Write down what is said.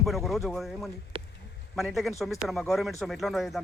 ఒక రోజు ఏముంది, మన ఇంట్లోకి సొమ్మిస్తున్నాం, మా గవర్నమెంట్ సొమ్ము ఎట్లా ఉండదు.